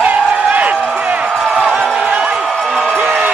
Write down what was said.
Get your ass kicked on the ice.